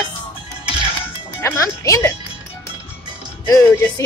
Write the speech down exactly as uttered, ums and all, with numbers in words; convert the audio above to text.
Come on, find it. Oh, just see.